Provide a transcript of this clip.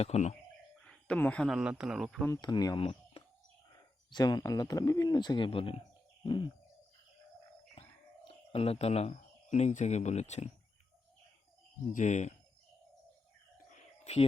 এখনও। তো মহান আল্লাহ তাআলার অফুরন্ত নিয়ামত, যেমন আল্লাহ তাআলা বিভিন্ন জায়গায় বলেন, আল্লাহ তাআলা অনেক জায়গায় বলেছেন যে ফি।